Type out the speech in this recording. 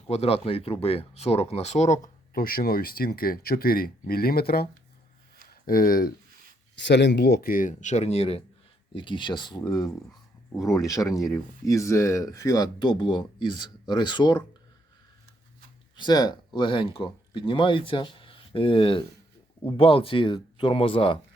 Квадратної труби 40 на 40, товщиною стінки 4 мм. Салінблоки шарніри, які зараз в ролі шарнірів, із Fiat Doblo, із ресор. Все легенько піднімається. У балці тормоза.